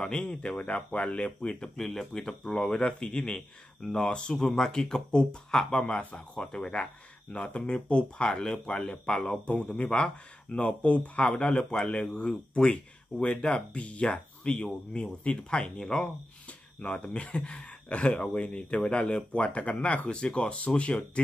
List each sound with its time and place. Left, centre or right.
0.0 s speech: centre
0.6 s speech: left; by 16.1 s centre
16.4 s a sound: left
17.0 s speech: left